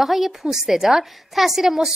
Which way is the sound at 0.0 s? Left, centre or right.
Centre.